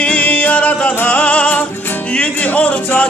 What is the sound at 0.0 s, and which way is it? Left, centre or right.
Music, left.